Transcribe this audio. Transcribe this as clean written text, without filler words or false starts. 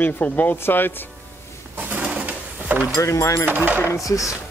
For both sides, with very minor differences.